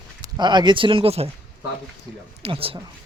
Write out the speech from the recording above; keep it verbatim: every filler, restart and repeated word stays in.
আ- আগে ছিলেন কোথায়? তাবুক ছিলাম। আচ্ছা।